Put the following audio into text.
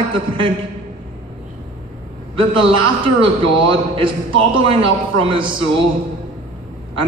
To think that the laughter of God is bubbling up from his soul. And